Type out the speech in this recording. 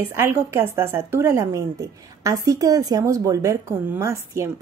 Es algo que hasta satura la mente, así que deseamos volver con más tiempo.